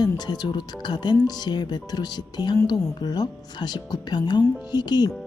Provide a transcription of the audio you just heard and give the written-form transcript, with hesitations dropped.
제조로 특화된 GL 메트로시티 향동 5블럭 49평형 희귀.